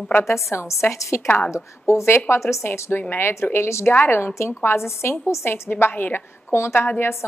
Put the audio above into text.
Proteção certificado, o V400 do Inmetro, eles garantem quase 100% de barreira contra a radiação.